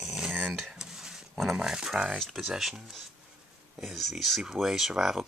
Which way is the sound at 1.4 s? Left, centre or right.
Centre.